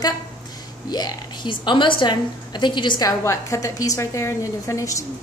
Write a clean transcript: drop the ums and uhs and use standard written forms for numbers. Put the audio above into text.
Up. Yeah, he's almost done. I think you just got to, what, cut that piece right there and then you're finished?